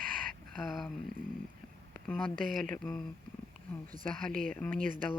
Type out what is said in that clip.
Модель, ну, взагалі мені здалося.